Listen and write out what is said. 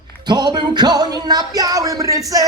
To był koń na białym rycerzu.